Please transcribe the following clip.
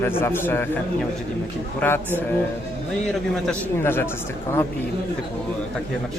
Zawsze chętnie udzielimy kilku rad. No i robimy też inne rzeczy z tych konopi, typu takie na